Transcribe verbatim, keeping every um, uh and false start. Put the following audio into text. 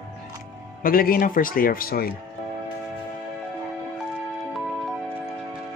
Maglagay ng first layer of soil.